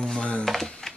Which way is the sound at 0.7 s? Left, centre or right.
Centre.